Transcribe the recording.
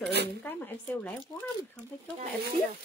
Sự những cái mà em sale lẻ quá mình không thấy chốt là em tiếc.